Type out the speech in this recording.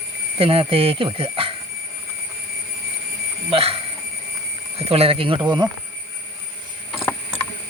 ഇതിനകത്തേക്ക് വെക്കുക. ബാക്കിയുള്ളവരൊക്കെ ഇങ്ങോട്ട് പോകുന്നു.